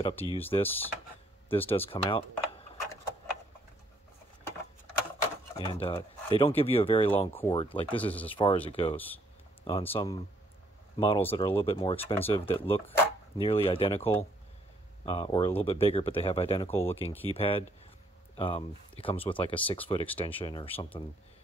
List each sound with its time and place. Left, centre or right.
0.0 s speech: centre
5.6 s speech: centre
8.0 s speech: centre